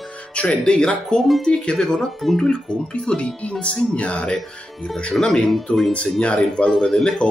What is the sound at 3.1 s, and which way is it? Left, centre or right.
Speech, left.